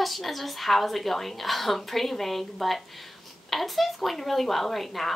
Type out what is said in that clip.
Question is just how is it going? Pretty vague, but I'd say it's going really well right now.